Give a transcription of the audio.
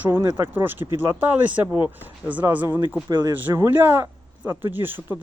Що вони так трошки підлаталися, бо зразу вони купили Жигуля, а тоді що то.